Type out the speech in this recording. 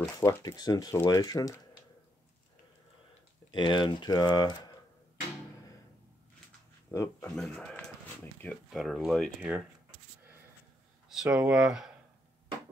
Reflectix insulation. And oh, I'm in. Let me get better light here. So.